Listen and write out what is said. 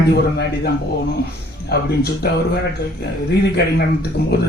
காஞ்சிபுரம் தாண்டி தான் போகணும் அப்படின்னு சொல்லிட்டு அவர் வேற ரீதிக்கடை நடந்துக்கும் போது.